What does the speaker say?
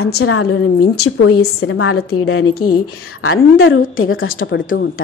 అంచనాలను మించిపోయి సినిమాలు తీయడానికి అందరూ తెగ కష్టపడుతూ ఉంటారు.